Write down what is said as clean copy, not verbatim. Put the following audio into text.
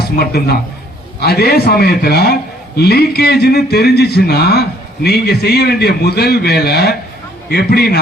மட்டும்தான். அதே சமயத்துல லீக்கேஜ்னு தெரிஞ்சிச்சுன்னா நீங்க செய்ய வேண்டிய முதல் வேலை எப்படின்னா,